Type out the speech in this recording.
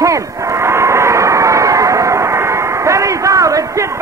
10. Penny's out and Kid.